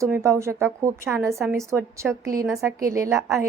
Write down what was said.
तुम्ही पाहू शकता, खूप छान असा मी स्वच्छ क्लीन असा केलेला आहे.